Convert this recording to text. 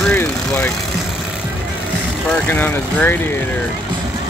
Is like sparking on his radiator.